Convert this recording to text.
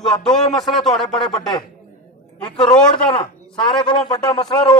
दो मसले थुआढ़े बड़े बड्डे, इक रोड दा ना, सारे कोलों बड्डा मसला रोड।